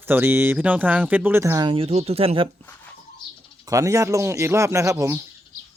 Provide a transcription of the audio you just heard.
สวัสดีพี่น้องทาง Facebook และทาง YouTube ทุกท่านครับ ขออนุญาตลงอีกรอบนะครับผม